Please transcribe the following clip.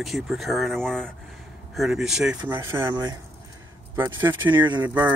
Keep her car and I want her to be safe for my family. But 15 years in a barn.